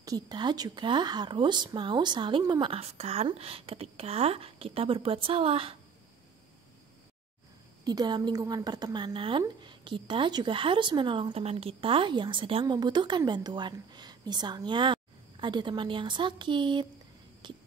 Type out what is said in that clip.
Kita juga harus mau saling memaafkan ketika kita berbuat salah. Di dalam lingkungan pertemanan, kita juga harus menolong teman kita yang sedang membutuhkan bantuan. Misalnya, ada teman yang sakit,